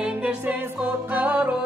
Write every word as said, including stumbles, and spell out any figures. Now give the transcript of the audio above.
Теңдешсиз куткаруу.